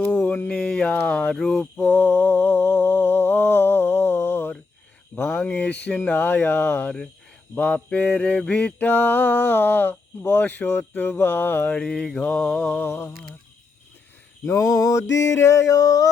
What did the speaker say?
দুনিয়ার উপর ভাঙিস নায়ার বাপের ভিটা বসত বাড়ি ঘর। নদীরে।